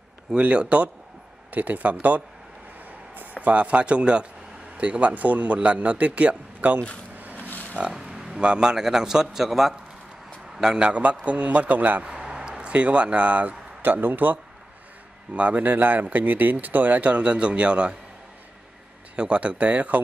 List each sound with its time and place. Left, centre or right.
0.4 s speech: right
1.5 s speech: right
3.4 s speech: right
7.3 s livestock: left
7.8 s a man's voice: centre
10.8 s speech: right
12.0 s speech: centre; by 13.6 s right
14.0 s speech: right
15.3 s speech: right
19.1 s speech: right